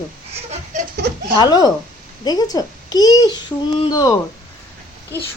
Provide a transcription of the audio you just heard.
ভালো দেখেছো কি সুন্দর, কি।